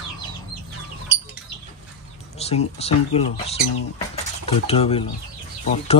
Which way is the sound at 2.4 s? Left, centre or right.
Centre.